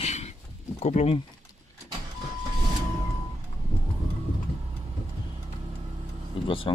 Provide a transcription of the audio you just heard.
Kupplung. Rückwärtsgang.